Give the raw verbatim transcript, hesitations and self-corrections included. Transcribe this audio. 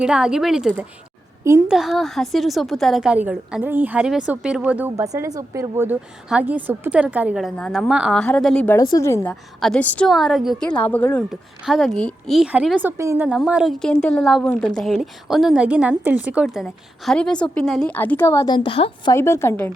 ಗಿಡ ಆಗಿ ಬೆಳೀತದೆ. ಇಂತಹ ಹಸಿರು ಸೊಪ್ಪು ತರಕಾರಿಗಳು ಅಂದರೆ ಈ ಹರಿವೆ ಸೊಪ್ಪಿರ್ಬೋದು, ಬಸಳೆ ಸೊಪ್ಪಿರ್ಬೋದು, ಹಾಗೆ ಸೊಪ್ಪು ತರಕಾರಿಗಳನ್ನು ನಮ್ಮ ಆಹಾರದಲ್ಲಿ ಬಳಸೋದ್ರಿಂದ ಅದೆಷ್ಟೋ ಆರೋಗ್ಯಕ್ಕೆ ಲಾಭಗಳುಂಟು. ಹಾಗಾಗಿ ಈ ಹರಿವೆ ಸೊಪ್ಪಿನಿಂದ ನಮ್ಮ ಆರೋಗ್ಯಕ್ಕೆ ಎಂತೆಲ್ಲ ಲಾಭ ಉಂಟು ಅಂತ ಹೇಳಿ ಒಂದೊಂದಾಗಿ ನಾನು ತಿಳಿಸಿಕೊಡ್ತೇನೆ. ಹರಿವೆ ಸೊಪ್ಪಿನಲ್ಲಿ ಅಧಿಕವಾದಂತಹ ಫೈಬರ್ ಕಂಟೆಂಟ್.